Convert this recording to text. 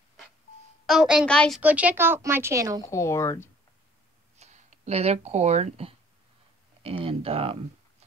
Oh, and guys, go check out my channel. Cord, leather cord, and